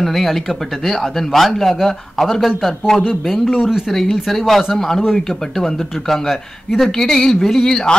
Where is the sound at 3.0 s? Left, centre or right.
Centre.